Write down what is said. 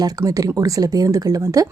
எல்லாருக்குமே தெரியும், ஒரு சில பேருந்துகளில் வந்து